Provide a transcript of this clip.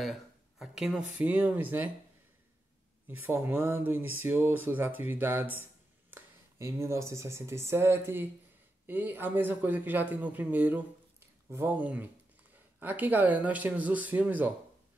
A Cannon Filmes, né? Informando, iniciou suas atividades em 1967 e a mesma coisa que já tem no primeiro volume. Aqui, galera, nós temos os filmes, ó.